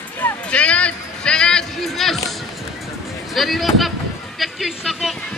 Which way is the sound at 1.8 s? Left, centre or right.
Centre.